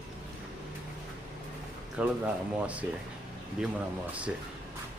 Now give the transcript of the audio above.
ಕಳೆದ ಅಮಾವಾಸ್ಯೆ, ಭೀಮನ ಅಮಾವಾಸ್ಯೆ.